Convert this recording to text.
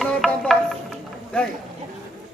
தான்ப்பா. டேய்.